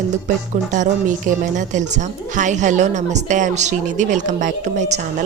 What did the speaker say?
ఎందుకు పెట్టుకుంటారో మీకేమైనా తెలుసా? హాయ్, హలో, నమస్తే. I'm Srinidhi. Welcome back to my channel.